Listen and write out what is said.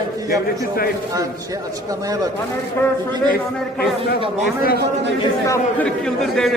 Devlete sahip çıkıyoruz. Şey açıklamaya bakın. Amerika'ya söyleyin, Amerika'ya. Esnaf 40 yıldır devlet.